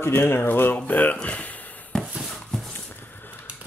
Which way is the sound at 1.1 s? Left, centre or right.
Left.